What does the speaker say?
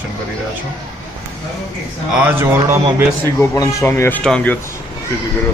કરી રહ્યા છો. આ જ ઓરડામાં બેસી ગોપાળાનંદ સ્વામી અષ્ટાંગ યોગ સિદ્ધ કર્યો.